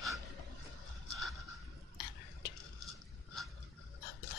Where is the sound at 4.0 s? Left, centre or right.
Left.